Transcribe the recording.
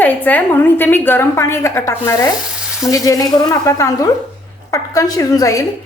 घ्यायचं आहे म्हणून इथे मी गरम पाणी टाकणार आहे, म्हणजे जेणेकरून आपला तांदूळ पटकन शिजून जाईल.